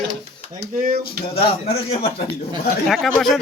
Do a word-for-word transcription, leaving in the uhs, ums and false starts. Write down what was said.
Thank you. দাদা, আপনারা কে পাঠাইলো? টাকা পয়সা।